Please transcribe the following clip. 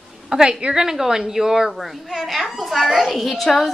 Okay, you're going to go in your room. You had apples already. He chose